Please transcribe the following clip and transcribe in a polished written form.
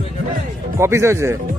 ক পিস হয়েছে?